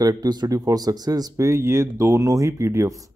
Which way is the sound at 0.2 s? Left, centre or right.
Right.